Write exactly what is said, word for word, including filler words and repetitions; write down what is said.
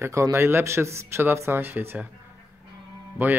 Jako najlepszy sprzedawca na świecie. Bo